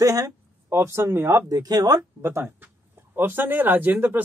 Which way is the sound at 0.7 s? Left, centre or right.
Right.